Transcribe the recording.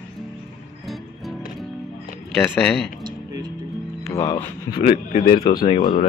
कैसा है? वाह, इतनी देर सोचने के बाद बोला।